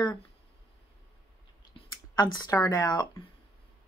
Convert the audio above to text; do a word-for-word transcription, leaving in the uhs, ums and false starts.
I'd start out.